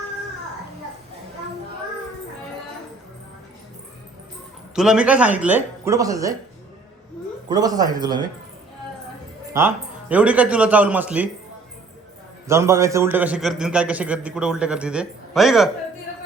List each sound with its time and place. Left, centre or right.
4.7 s a man's voice: centre
7.5 s speech: centre
9.5 s a man's voice: centre
12.5 s a man's voice: centre